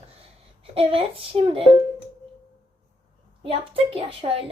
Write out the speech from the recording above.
Evet, şimdi yaptık ya şöyle.